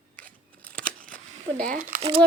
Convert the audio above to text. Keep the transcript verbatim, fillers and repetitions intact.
Bu ne?